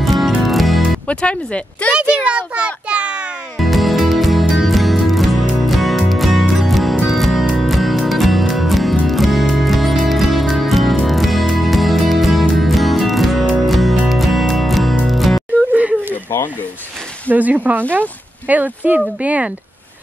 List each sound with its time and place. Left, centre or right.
0.0 s music: centre
1.0 s speech: left
1.9 s a child's voice: centre
3.5 s music: centre
15.7 s a sound: right
17.3 s speech: right